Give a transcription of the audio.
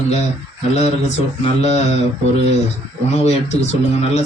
நல்லா இருக்க நல்ல ஒரு உணவு எடுத்துக்க சொல்லுங்கள், நல்லா.